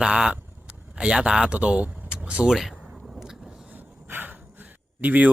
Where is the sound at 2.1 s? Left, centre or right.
Centre.